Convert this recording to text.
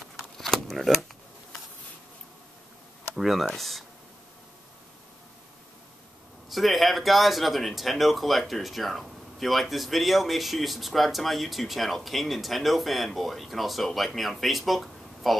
Open it up. Real nice. So there you have it, guys, another Nintendo Collector's Journal. If you like this video, make sure you subscribe to my YouTube channel, King Nintendo Fanboy. You can also like me on Facebook, follow